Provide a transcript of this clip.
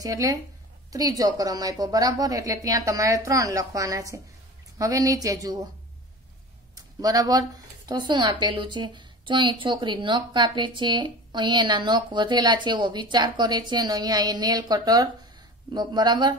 એટલે ત્રીજો ક્રમ આપ્યો, બરાબર? એટલે ત્યાં તમારે 3 લખવાના છે. હવે નીચે જુઓ, બરાબર? તો શું આપેલું છે? જો અહીં છોકરી નખ કાપે છે, અહીંયા એના નખ વધેલા છે એવો વિચાર કરે છે અને અહીંયા એ નેલ કટર, બરાબર?